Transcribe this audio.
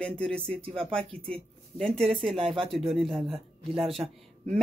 L'intéressé, tu ne vas pas quitter. L'intéressé là, il va te donner de l'argent.